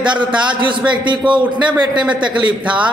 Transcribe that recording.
दर्द था, जिस व्यक्ति को उठने बैठने में तकलीफ था।